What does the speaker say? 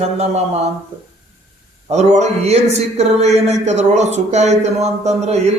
ಚಂದಮಾಮ ಅಂತ. ಅದ್ರೊಳಗೆ ಏನು ಸಿಕ್ಕರೆ ಏನೈತಿ, ಅದ್ರೊಳಗೆ ಸುಖ ಐತೇನೋ ಅಂತಂದ್ರೆ ಇಲ್ಲ.